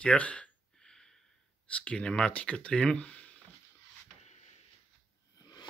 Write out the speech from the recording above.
тях, с кинематиката им.